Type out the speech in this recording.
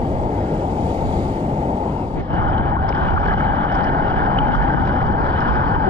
(no speech)